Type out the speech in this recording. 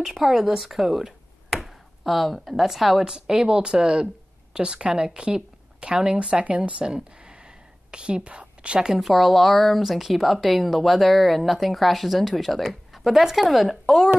Part of this code. And that's how it's able to just kind of keep counting seconds and keep checking for alarms and keep updating the weather, and nothing crashes into each other. But that's kind of an overview.